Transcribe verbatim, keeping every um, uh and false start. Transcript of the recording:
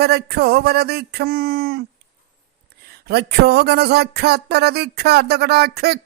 రక్షో వరదీక్షం రక్షోగణ సాక్షాత్పరదీక్షార్ధకటాక్ష.